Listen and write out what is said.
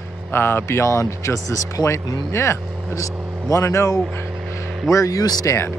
beyond just this point. And yeah, I just want to know where you stand.